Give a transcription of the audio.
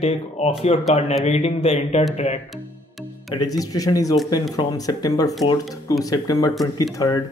Take off your car navigating the entire track. The registration is open from September 4th to September 23rd.